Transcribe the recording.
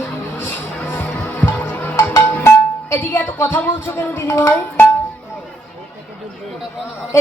এদিকে এত কথা বলছো কেন দিদিভাই?